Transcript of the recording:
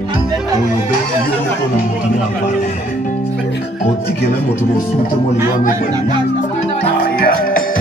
Oyo be yo moko na motu no ya valeur, kotikela moto mosusu te mwa liwa mobali.